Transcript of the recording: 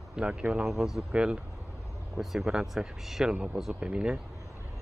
Dacă eu l-am văzut pe el, cu siguranță și el m-a văzut pe mine.